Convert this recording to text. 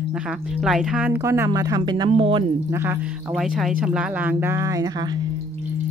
นะคะ หลายท่านก็นำมาทำเป็นน้ำมนต์นะคะ เอาไว้ใช้ชำระล้างได้นะคะ